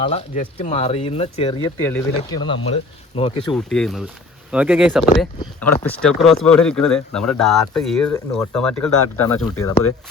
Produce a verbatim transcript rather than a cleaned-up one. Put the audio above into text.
Just മറിയുന്ന ചെറിയ തെളിവിലൊക്കെയാണ് നമ്മൾ നോക്കി ഷൂട്ട് ചെയ്യുന്നത്. നോക്കിയ കേസ്. അപ്പോൾ ദേ നമ്മുടെ pistol cross board ഇരിക്കുന്നത്. നമ്മുടെ ഡാട്ട് ഈ ഓട്ടോമാറ്റിക്കൽ ഡാട്ടിട്ടാണ് ഷൂട്ട് ചെയ്തത്. അപ്പോൾ ദേ.